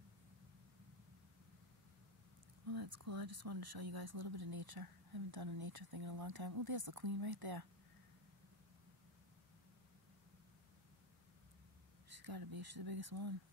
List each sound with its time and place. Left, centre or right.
2.7 s speech: right
12.1 s speech: right